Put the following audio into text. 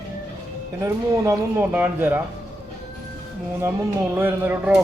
പിന്നെ ഒരു 300-ന് കാണിച്ചു തരാം. 300-ൽ വരുന്നൊരു ഡ്രോപ്പ്.